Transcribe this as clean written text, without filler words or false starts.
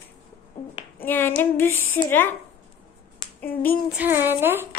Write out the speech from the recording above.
Yani bir sürü 1000 tane.